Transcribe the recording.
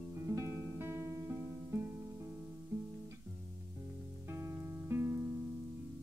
(no speech)